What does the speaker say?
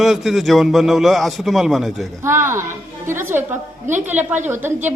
तिथं जेवण बनवलं असं तुम्हाला म्हणायचं आहे का? हा, तिथं स्वयंपाक नाही केलं पाहिजे होतं आणि जे.